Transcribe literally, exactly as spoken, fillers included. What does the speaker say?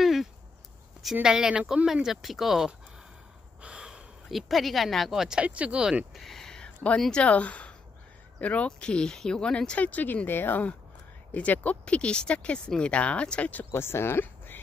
음, 진달래는 꽃 먼저 피고 이파리가 나고, 철쭉은 먼저 요렇게, 요거는 철쭉인데요. 이제 꽃 피기 시작했습니다. 철쭉꽃은.